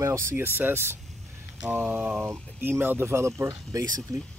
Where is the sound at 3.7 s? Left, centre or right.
Right.